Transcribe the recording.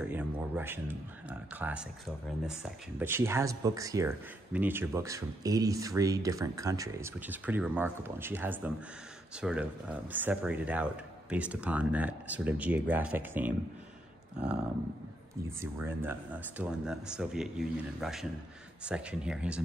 More Russian classics over in this section. But she has books here, miniature books from 83 different countries, which is pretty remarkable. And she has them sort of separated out based upon that sort of geographic theme. You can see we're in the still in the Soviet Union and Russian section here. Here's